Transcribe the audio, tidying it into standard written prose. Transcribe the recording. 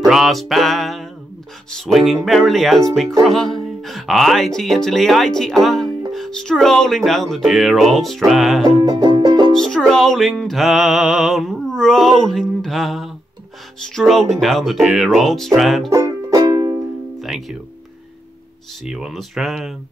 Brass band, swinging merrily as we cry, I-T Italy, I-T-I, strolling down the dear old Strand. Strolling down, rolling down, strolling down the dear old Strand. Thank you. See you on the Strand.